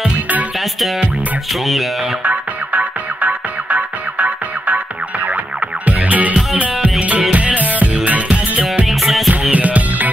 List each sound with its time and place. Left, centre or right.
1.5 s speech: centre
2.2 s music: right
8.8 s music: centre
9.3 s music: right